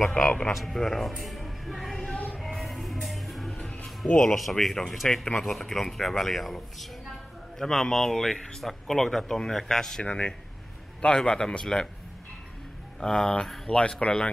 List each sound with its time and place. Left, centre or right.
0.0 s speech: centre
0.5 s speech: centre
2.1 s music: left
2.4 s music: centre
4.1 s speech: centre
4.4 s speech: centre
13.0 s speech: centre